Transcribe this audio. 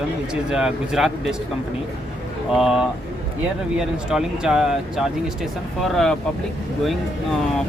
Which is a Gujarat based company. Here we are installing charging station for public going.